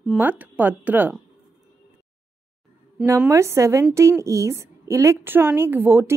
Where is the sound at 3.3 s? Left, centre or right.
Right.